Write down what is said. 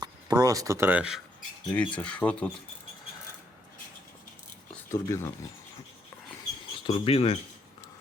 Просто треш. Дивіться, що тут з турбінами. З турбіни.